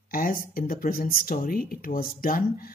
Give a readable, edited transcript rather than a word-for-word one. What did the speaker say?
As in the present story, it was done.